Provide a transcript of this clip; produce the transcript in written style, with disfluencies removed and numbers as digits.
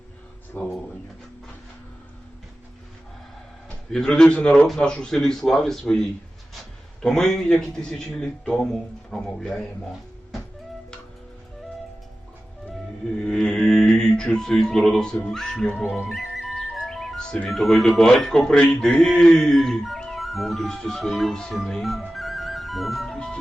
Слава вогню. Відродився народ наш у силі й славі своїй, то ми, як і тисячі літ тому, промовляємо. Кличу світло роду Всевишнього. Світовий батько, прийди, мудрістю своєю осіни, мудрістю.